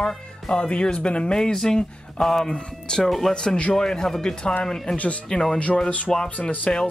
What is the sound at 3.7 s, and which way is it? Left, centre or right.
Speech, centre.